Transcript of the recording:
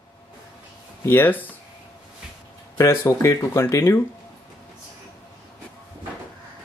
Yes. Press OK to continue.